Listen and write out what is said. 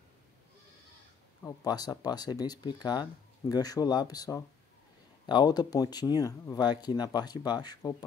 O passo a passo é bem explicado. Enganchou lá, pessoal. A outra pontinha vai aqui na parte de baixo. Opa.